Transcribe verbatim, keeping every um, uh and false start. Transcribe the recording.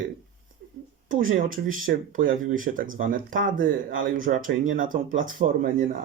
Później oczywiście pojawiły się tak zwane pady, ale już raczej nie na tą platformę, nie na.